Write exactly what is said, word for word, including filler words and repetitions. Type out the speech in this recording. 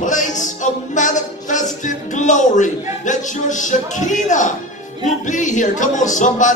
Place of manifested glory, that your Shekinah will be here. Come on, somebody.